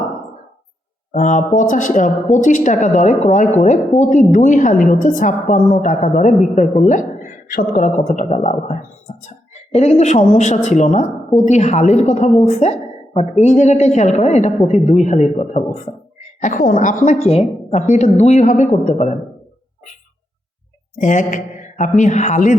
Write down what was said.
25 টাকা দরে ক্রয় করে প্রতি দুই হালি হচ্ছে 56 টাকা দরে বিক্রয় করলে শতকরা কত টাকা লাভ হয়? আচ্ছা, এটা কিন্তু সমস্যা ছিল না, প্রতি হালির কথা বলছে, বাট এই জায়গাটায় খেয়াল করেন এটা প্রতি দুই হালির কথা বলছে। এখন আপনি এটা দুইভাবে করতে পারেন। এক, আপনি হালি